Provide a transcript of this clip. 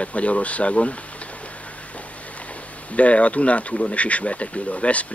Magyarországon, de a Dunántúlon is ismertek, például.